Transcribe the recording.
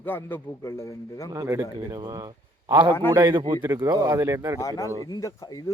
அந்த பூக்கள்ல இருந்து தான் எடுக்க வேணுமா? ஆக கூட இது பூத்திருக்குதோ அதுல என்ன எடுக்கணும். ஆனால் இந்த இது.